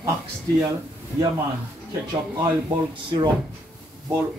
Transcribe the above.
Oxtail, yeah man, ketchup, oil, bulk syrup, bulk.